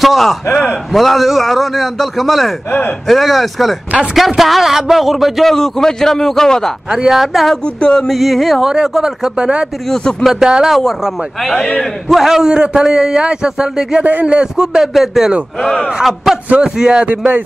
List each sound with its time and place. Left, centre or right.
0.0 s a man's voice: centre
6.9 s a man's voice: centre
7.6 s a sound: centre
8.1 s a man's voice: centre
8.6 s a man's voice: centre
9.8 s a sound: centre
10.4 s a man's voice: centre
11.4 s a sound: centre
11.8 s a man's voice: centre
16.6 s a man's voice: centre